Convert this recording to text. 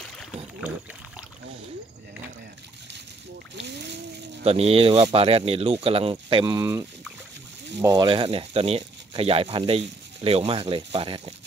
ตอนนี้ว่าปลาแรดนี่ลูกกำลังเต็ม บ่อเลยฮะเนี่ยตอนนี้ขยายพันธุ์ได้เร็วมากเลยปลาแรดเนี่ย